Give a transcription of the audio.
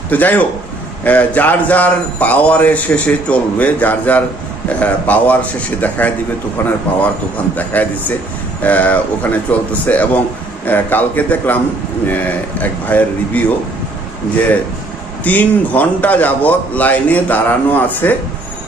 তো যাই হোক, যার যার পাওয়ারের শেষে চলবে, যার যার পাওয়ার শেষে দেখায় দিবে, তুফানের পাওয়ার তুফান দেখায় দিছে, ওখানে চলতেছে। এবং কালকে দেখলাম এক ভাইয়ের রিভিউ যে 3 ঘন্টা যাবৎ লাইনে দাঁড়ানো আছে।